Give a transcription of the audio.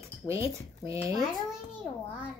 Wait, wait. Why do we need water?